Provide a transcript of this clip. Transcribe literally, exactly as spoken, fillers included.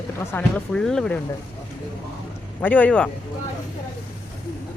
കിട്ടുന്ന സാധനങ്ങൾ ഫുള്ള് ഇവിടെ ഉണ്ട്. വരൂ വരുവാ.